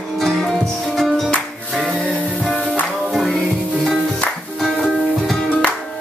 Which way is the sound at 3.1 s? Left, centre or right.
Centre.